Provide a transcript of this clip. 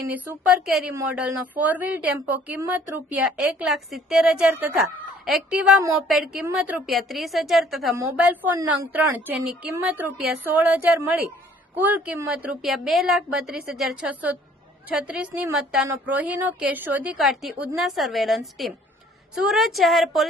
Super કેરી મોડલનો four wheel tempo કિંમત રૂપિયા 1,70,000 તથા એક્ટિવા મોપેડ કિંમત રૂપિયા 30,000 તથા મોબાઈલ ફોન નંગ 3 જેની કિંમત રૂપિયા 16,000 મળી કુલ કિંમત રૂપિયા 2,32,636ની મત્તાનો પ્રોહીનો કેસ શોધી કાઢતી ઉધના સર્વેલન્સ ટીમ. સુરત શહેર પોલીસ.